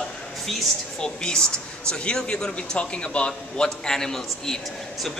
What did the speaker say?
Feast for Beast. So here we are going to be talking about what animals eat. So.